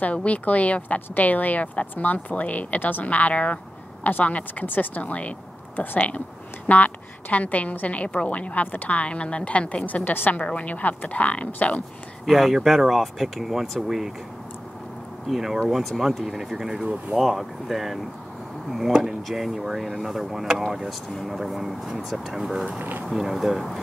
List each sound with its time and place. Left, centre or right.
0.0 s a woman's voice: left
9.8 s speech: left
10.4 s a woman's voice: left
12.3 s speech: centre
15.2 s speech: centre
16.8 s speech: right
17.2 s speech: centre
22.8 s speech: right
23.0 s speech: centre